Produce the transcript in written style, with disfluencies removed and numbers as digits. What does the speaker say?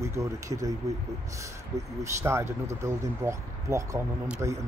We go to Kiddie, we've started another building block on an unbeaten.